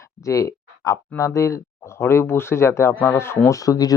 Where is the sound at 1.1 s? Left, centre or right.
Left.